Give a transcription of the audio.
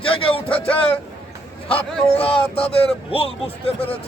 জেগে উঠেছে, ছাত্ররা তাদের ভুল বুঝতে পেরেছে।